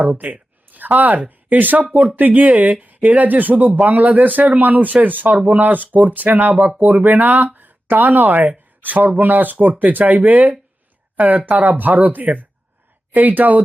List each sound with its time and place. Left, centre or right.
0.0 s speech: right